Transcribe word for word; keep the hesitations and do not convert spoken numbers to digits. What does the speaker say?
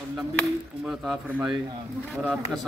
लंबी उम्र अता फरमाए और आपका।